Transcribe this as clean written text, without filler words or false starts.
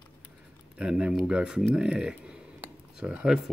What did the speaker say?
And then we'll go from there. So hopefully.